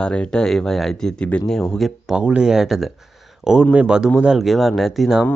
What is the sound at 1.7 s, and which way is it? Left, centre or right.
Speech, centre.